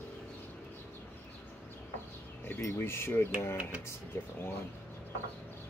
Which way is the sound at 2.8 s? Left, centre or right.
Left.